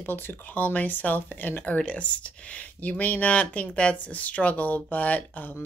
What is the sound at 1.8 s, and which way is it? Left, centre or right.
Speech, centre.